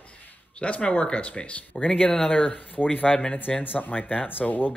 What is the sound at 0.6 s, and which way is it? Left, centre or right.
Speech, left.